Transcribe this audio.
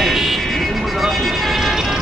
日本語じゃない。